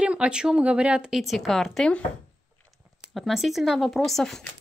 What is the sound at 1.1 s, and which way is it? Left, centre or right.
Speech, centre.